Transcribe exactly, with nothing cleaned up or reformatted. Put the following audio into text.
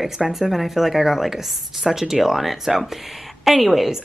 Expensive, and I feel like I got like a, such a deal on it. So anyways,